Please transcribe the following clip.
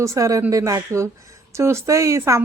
చూసారండి. నాకు చూస్తే ఈ.